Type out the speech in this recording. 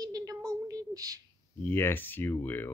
In the mornings. Yes, you will.